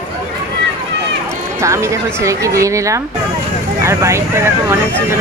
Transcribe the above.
তো আমি দেখো ছেলেকে নিয়ে নিলাম, আর বাইকটা দেখো মনে হচ্ছে যেন।